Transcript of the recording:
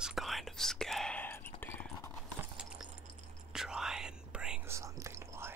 Was kind of scared to try and bring something like.